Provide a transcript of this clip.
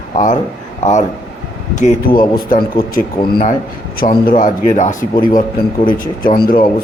আর আর কেতু অবস্থান করছে কন্যায়। চন্দ্র আজকে রাশি পরিবর্তন করেছে। চন্দ্র।